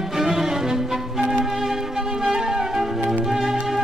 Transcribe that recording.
(no speech)